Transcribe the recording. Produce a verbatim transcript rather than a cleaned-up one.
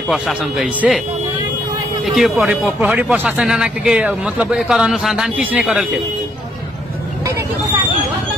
प्रशासन के से के प्रहरी प्रशासन एना के मतलब एकर अनुसंधान किछ नहीं करल के।